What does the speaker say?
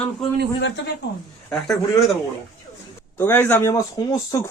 করবি ঘুরে বেড়াতে হবে এখন। একটা ঘুড়ি বেড়ে তারপর করবো। তো গাইজ, আমি আমার সমস্ত।